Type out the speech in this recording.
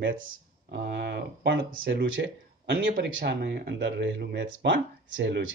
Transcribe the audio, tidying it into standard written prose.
Maths પણ સહેલું છે, અન્ય પરીક્ષાની અંદર રહેલું મેથ્સ પણ સહેલું છે.